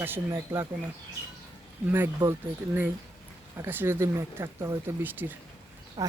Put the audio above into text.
আকাশে মেঘলা, কোনো মেঘ বলতে নেই। আকাশে যদি মেঘ থাকতো হয়তো বৃষ্টির।